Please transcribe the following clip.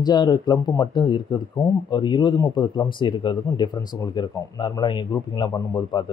5-6 கிளம்பு மட்டும் இருக்கிறதுக்கும் ஒரு 20-30 கிளம்ப்ஸ் இருக்கிறதுக்கும் டிஃப்ரென்ஸ் உங்களுக்கு இருக்கும். நார்மலாக நீங்கள் குரூப்பிங்லாம் பண்ணும்போது பார்த்து.